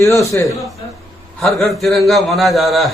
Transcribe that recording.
दिनों से हर घर तिरंगा मना जा रहा है।